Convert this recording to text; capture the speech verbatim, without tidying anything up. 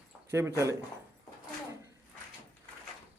చేపించాలి.